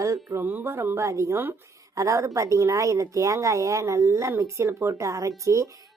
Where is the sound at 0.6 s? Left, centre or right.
Right.